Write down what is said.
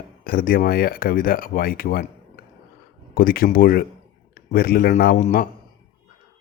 ഹൃദ്യമായ കവിത വായിക്കുവാൻ കൊതിക്കുമ്പോൾ വിരലിലെണ്ണാവുന്ന.